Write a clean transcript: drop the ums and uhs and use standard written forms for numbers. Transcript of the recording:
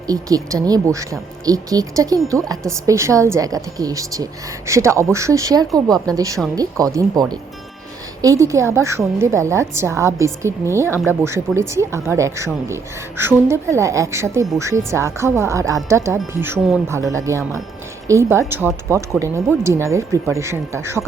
এই কেকটা নিয়ে বসলাম। এই কেকটা কিন্তু একটা স্পেশাল জায়গা থেকে এসছে, সেটা অবশ্যই শেয়ার করব আপনাদের সঙ্গে কদিন পরে। এইদিকে আবার সন্ধেবেলা চা বিস্কিট নিয়ে আমরা বসে পড়েছি আবার একসঙ্গে। সন্ধেবেলা একসাথে বসে চা খাওয়া আর আড্ডাটা ভীষণ ভালো লাগে আমার। এইবার ঝটপট করে নেব ডিনারের প্রিপারেশনটা। সকাল।